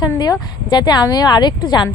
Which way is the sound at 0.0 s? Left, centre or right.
Centre.